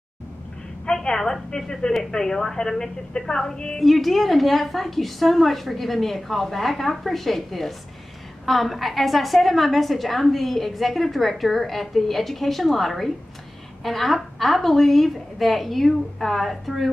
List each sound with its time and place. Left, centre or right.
0.8 s a woman's voice: centre
3.8 s a woman's voice: centre